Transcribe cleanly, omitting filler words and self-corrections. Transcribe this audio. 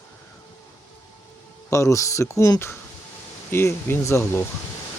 Пару секунд, і він заглох.